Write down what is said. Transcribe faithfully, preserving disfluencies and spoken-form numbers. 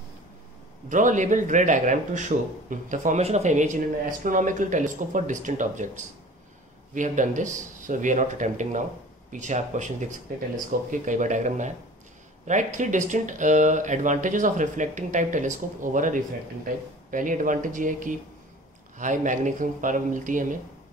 Draw a labeled ray diagram to show the formation of image in an astronomical telescope for distant objects. We have done this, so we are not attempting now. पीछे आप question देख सकते हैं telescope के, कई बार diagram बनाया। Write three distinct advantages of reflecting type telescope over a refracting type. पहली advantage ये है कि high magnifying power मिलती है हमें।